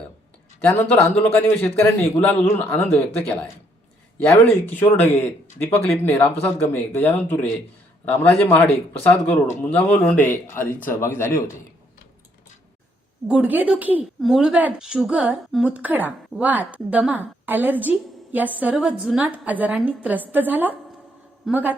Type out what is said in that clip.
त्यानंतर आंदोलकांनी व शेतकऱ्यांनी गुलाल उधळून आनंद व्यक्त केला आहे. यावेळी किशोर ढगे, दीपक लिपणे, रामप्रसाद गमे, गजानन तुरे, रामराजे महाडिक, प्रसाद गरुड, मुंजाभाऊ लोंढे आदी सहभागी झाले होते. गुडघेदुखी, मूळव्याध, शुगर, मुतखडा, वात, दमा, ॲलर्जी या सर्व जुनाट आजारांनी त्रस्त झाला? मग आता.